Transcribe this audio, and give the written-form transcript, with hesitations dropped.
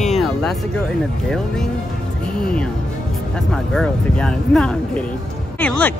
Damn, Elastigirl in the building? Damn. That's my girl, to be honest. No, I'm kidding. Hey, look,